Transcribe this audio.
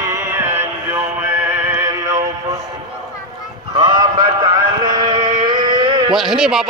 خابت علي. هني بابا.